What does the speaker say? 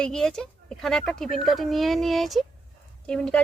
গিয়েছে। এখানে একটা টিফিন কাঠি নিয়ে নিয়েছি। টিফিন কাঠি।